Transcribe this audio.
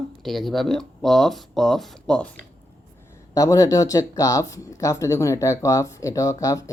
ঠিক একইভাবে কফ কফ কফ। তারপরে এটা হচ্ছে কাফ। কাফটা দেখুন, এটা কাফ, এটাও কাফ।